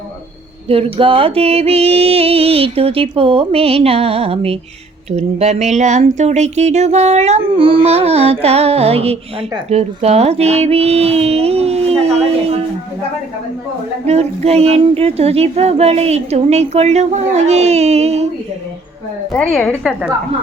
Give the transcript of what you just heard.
துர்காதேவி துதிப்போமே நாமே, துன்பமெல்லாம் துடைத்திடுவாளம்மா தாயே துர்காதேவி. துர்கை என்று துதிப்பவளை துணை கொள்ளுவாயே. சரி, எடுத்தா.